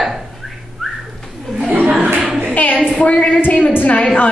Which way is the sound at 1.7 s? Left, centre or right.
Right.